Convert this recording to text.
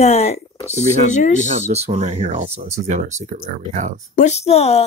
Got scissors. We have this one right here also. This is the other secret rare we have. What's the